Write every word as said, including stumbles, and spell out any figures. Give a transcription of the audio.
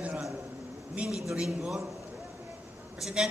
Mimi Doringo, Presidente.